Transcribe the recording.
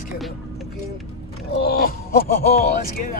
Let's get that fucking... Oh, let's get that.